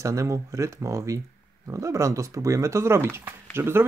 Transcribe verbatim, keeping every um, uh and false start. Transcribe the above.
Rytmowi. No dobra, no to spróbujemy to zrobić. Żeby zrobić